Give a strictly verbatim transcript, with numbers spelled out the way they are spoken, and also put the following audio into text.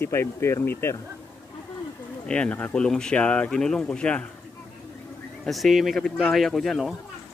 Per meter. Ayan, nakakulong siya. Kinulong ko siya. Kasi may kapitbahay ako dyan, oh.